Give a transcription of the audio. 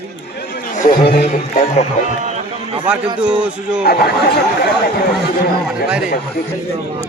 সোহেলের এক। আবার কিন্তু সুযোগ, বাইরে।